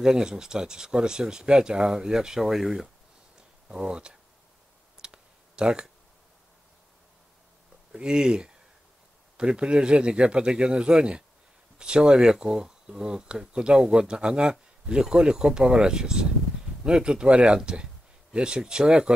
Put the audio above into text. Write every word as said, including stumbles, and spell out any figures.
Организм, кстати, скоро семьдесят пять, а я все воюю. Вот. Так. И при приближении к патогенной зоне, к человеку, куда угодно, она легко-легко поворачивается. Ну и тут варианты. Если к человеку,